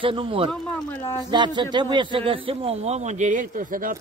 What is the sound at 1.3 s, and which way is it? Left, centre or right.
A man's voice, centre.